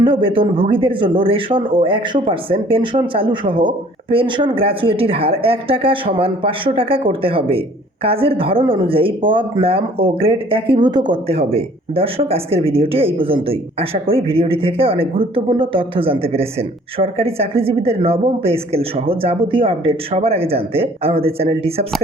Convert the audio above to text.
বেতনভোগীদের জন্য রেশন ও 100% পেনশন চালু সহ পেনশন গ্র্যাচুয়েটির হার 1 টাকা সমান 500 টাকা করতে হবে। কাজের ধরন অনুযায়ী পদ, নাম ও গ্রেড একীভূত করতে হবে। দর্শক, আজকের ভিডিওটি এই পর্যন্তই। আশা করি ভিডিওটি থেকে অনেক গুরুত্বপূর্ণ তথ্য জানতে পেরেছেন। সরকারি চাকরিজীবীদের নবম পে স্কেল সহ যাবতীয় আপডেট সবার আগে জানতে আমাদের চ্যানেলটি সাবস্ক্রাইব।